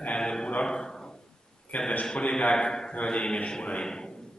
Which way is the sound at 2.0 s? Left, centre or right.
Left.